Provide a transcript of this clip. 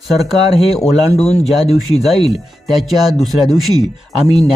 सरकार हे ओलांडून ज्या दिवशी जाईल त्याच्या दुसऱ्या दिवशी आम्ही.